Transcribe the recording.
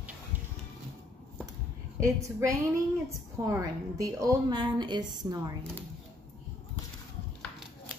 It's raining, it's pouring, the old man is snoring.